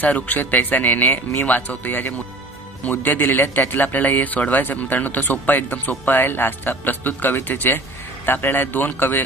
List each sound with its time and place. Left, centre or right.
0.0 s speech: left